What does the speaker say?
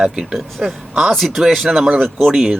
ആക്കിയിട്ട് ആ സിറ്റുവേഷനെ നമ്മൾ റെക്കോർഡ് ചെയ്ത്.